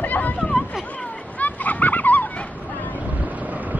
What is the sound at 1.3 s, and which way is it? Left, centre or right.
Fowl, left.